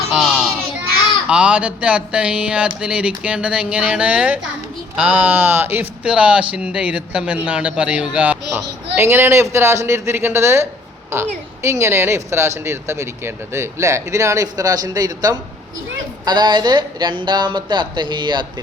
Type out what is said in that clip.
ആദ്യത്തെ അത്തഹിയ്യാത്തിൽ ഇരിക്കേണ്ടത് എങ്ങനെയാണ്? ഇഫ്തിറാഷിന്റെ ഇരുത്തം എന്നാണ് പറയുക. എങ്ങനെയാണ് ഇഫ്തിറാഷിന്റെ ഇരുത്തിരിക്കേണ്ടത്? ഇങ്ങനെയാണ് ഇഫ്തിറാഷിന്റെ ഇരുത്തം ഇരിക്കേണ്ടത് അല്ലേ? ഇതിനാണ് ഇഫ്തിറാഷിന്റെ ഇരുത്തം. അതായത് രണ്ടാമത്തെ അത്തഹിയ്യാത്തിൽ.